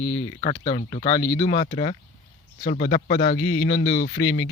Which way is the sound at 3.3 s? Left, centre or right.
Left.